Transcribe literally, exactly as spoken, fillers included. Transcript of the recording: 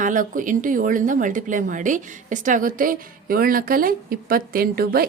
ನಾಲ್ಕು into ಏಳಿಂದ multiply ಮಾಡಿ ಎಷ್ಟಾಗುತ್ತೆ? ಏಳು ನಾಲ್ಕಲೆ ಇಪ್ಪತ್ತೆಂಟು ಬೈ.